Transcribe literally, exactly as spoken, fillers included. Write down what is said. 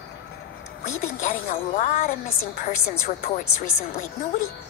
We've been getting a lot of missing persons reports recently. Nobody.